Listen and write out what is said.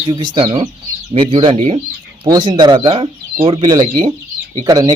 చూపిస్తాను, మీరు చూడండి. పోసిన తర్వాత కోడి పిల్లలకి ఇక్కడ.